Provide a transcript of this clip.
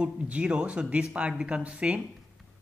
Put 0, so this part becomes same.